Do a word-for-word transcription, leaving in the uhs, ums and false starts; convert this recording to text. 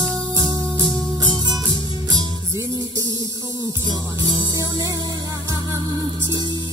Duyên tình không chọn gieo neo làm chi.